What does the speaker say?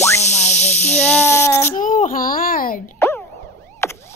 Oh my goodness. It's so hard.